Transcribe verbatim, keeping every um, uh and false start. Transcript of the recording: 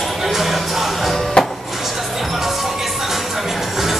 Ein neuer Tag. Ich lass den Ballast von gestern hinter mir.